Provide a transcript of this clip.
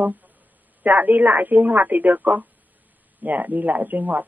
Dạ, đi lại sinh hoạt thì được cô. Dạ, đi lại sinh hoạt.